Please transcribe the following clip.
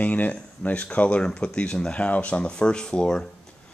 Paint it nice color and put these in the house on the first floor.